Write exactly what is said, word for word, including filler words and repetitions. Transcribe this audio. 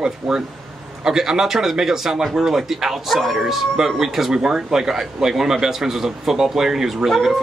With weren't okay. I'm not trying to make it sound like we were like the outsiders, but we because we weren't. Like I, like one of my best friends was a football player and he was really good at